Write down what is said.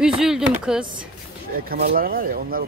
Üzüldüm kız. Şu kanallar var ya, onlar.